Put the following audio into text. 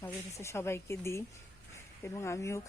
ভাবির কাছে সবাইকে দিই এবং আমিও।